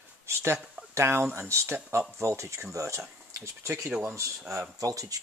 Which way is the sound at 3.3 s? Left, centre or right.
Right.